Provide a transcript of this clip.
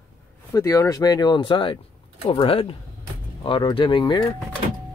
with the owner's manual inside. Overhead, auto dimming mirror.